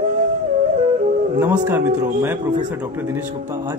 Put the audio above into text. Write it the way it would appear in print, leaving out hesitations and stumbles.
नमस्कार मित्रों, मैं प्रोफेसर डॉक्टर दिनेश गुप्ता आज।